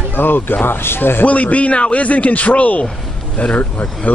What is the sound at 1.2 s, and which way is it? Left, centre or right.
Speech, left.